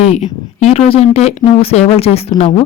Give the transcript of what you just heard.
ఈ రోజంటే నువ్వు సేవలు చేస్తున్నావు.